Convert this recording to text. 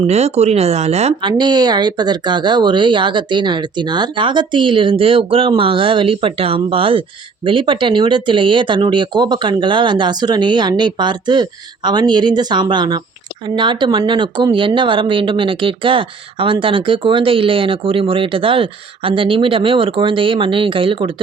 கூறினதால அன்னையை அழைப்பதற்காக ஒரு யாகத்தை நடத்தினார். யாகத்தீயிலிருந்து உக்கிரமாக வெளிப்பட்ட அம்பாள் வெளிப்பட்ட நிமிடத்திலேயே தன்னுடைய கோப கண்களால் அந்த அசுரனை அன்னை பார்த்து அவன் எரிந்து சாம்பலானான். அந்நாட்டு மன்னனுக்கும் என்ன வரம் வேண்டும் என கேட்க அவன் தனக்கு குழந்தை இல்லை என கூறி முறையிட்டதால் அந்த நிமிடமே ஒரு குழந்தையை மன்னனின் கையில் கொடுத்து.